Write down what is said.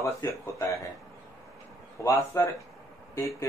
आवश्यक होता है। वाशर एक।